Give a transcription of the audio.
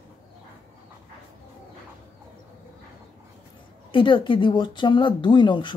এটাকে দিব হচ্ছে আমরা 2 নং।